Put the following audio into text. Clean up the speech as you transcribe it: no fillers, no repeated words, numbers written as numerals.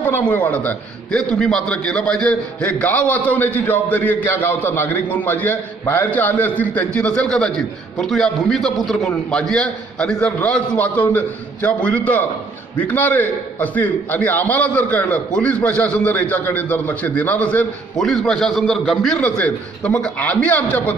पणामुळे वाढत आहे. ते तुम्ही मात्र केलं पाहिजे. हे गाव वाचवण्याची जबाबदारी एक या गावचा नागरिक म्हणून माझी आहे. बाहेरचे आले असतील त्यांची नसेल कदाचित, परंतु या भूमीचा पुत्र म्हणून माझी आहे. आणि जर ड्रग्ज वाचवण्याच्या विरुद्ध विकणारे असतील आणि आम्हाला जर कळलं, पोलीस प्रशासन जर याच्याकडे जर लक्ष देणार नसेल, पोलीस प्रशासन जर गंभीर नसेल, तर मग आम्ही आमच्या